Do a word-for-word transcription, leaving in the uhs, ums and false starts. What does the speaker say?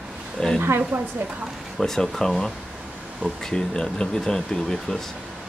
And high white cell count. White cell count, huh? Okay, yeah, then get time to take away first.